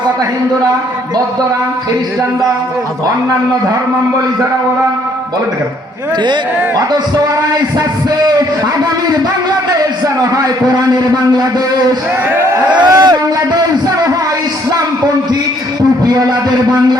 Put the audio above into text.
কথা হিন্দুরা, বৌদ্ধরা, খ্রিস্টানরা, অন্যান্য ধর্মাবলম্বী যারা, ওরা বলে দেখেন। ঠিক। অথচ ওরাই চাচ্ছে আগামীর বাংলাদেশ যেন হয় কোরআনের বাংলাদেশ, বাংলাদেশ যেন হয় ইসলামপন্থী টুপিওয়ালাদের বাংলাদেশ।